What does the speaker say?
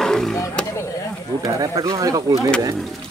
Udah repet lu hari kakul ni deh.